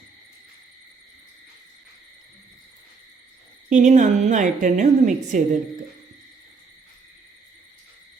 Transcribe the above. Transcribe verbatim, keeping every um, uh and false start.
ഇനി നന്നായിട്ട് തന്നെ ഒന്ന് മിക്സ് ചെയ്തെടുക്കുക.